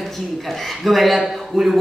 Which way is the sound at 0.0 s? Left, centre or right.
Centre.